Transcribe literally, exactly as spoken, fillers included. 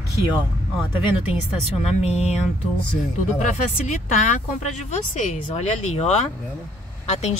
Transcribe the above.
Aqui, ó. Ó, tá vendo? Tem estacionamento. Sim, tudo para facilitar a compra de vocês. Olha ali, ó. Tá vendo? Atendimento.